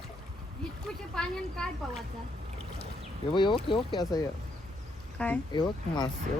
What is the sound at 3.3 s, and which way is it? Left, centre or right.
Speech, centre.